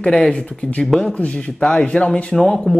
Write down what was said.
Crédito de bancos digitais geralmente não acumula.